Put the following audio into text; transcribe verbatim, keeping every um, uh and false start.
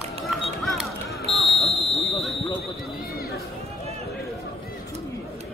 거기가 올라올 것 같아.